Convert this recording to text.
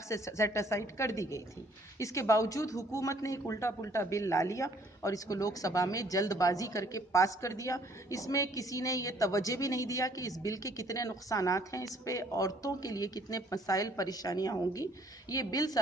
Set aside कर दी गई थी। इसके बावजूद हुकूमत ने एक उल्टा पुल्टा बिल ला लिया और इसको लोकसभा में जल्दबाजी करके पास कर दिया। इसमें किसी ने ये तवज्जो भी नहीं दिया कि इस बिल के कितने नुकसानात हैं, इस पर औरतों के लिए कितने मसाइल परेशानियां होंगी। ये बिल।